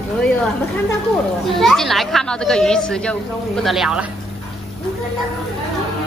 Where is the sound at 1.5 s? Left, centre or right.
Centre.